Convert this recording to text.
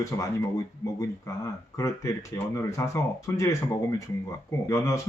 많이 먹으니까 그럴 때 이렇게 연어를 사서 손질해서 먹으면 좋은 것 같고, 연어.